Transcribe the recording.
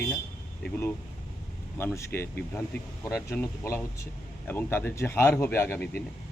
না, এগুলো মানুষকে বিভ্রান্তি করার জন্য বলা হচ্ছে এবং তাদের যে হার হবে আগামী দিনে।